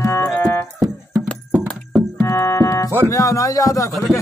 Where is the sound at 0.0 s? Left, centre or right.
Left.